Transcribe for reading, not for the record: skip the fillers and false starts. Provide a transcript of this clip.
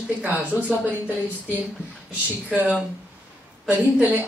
Că a ajuns la Părintele Iustin și că Părintele